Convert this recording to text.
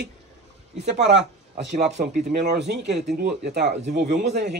E separar as tilápias São Peter menorzinho, que tem duas, já tá, desenvolveu umas, né? A gente